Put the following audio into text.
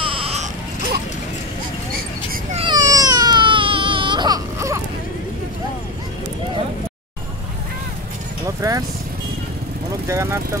Hello friends, ngoluk Jagannath.